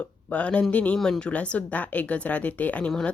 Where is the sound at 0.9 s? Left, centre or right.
Centre.